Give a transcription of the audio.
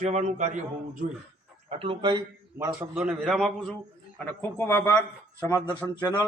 સેવાનું કાર્ય હોવું જોઈએ. આટલું કહી મારા શબ્દોને વિરામ આપું છું અને ખૂબ ખૂબ આભાર સમાજ દર્શન ચેનલ.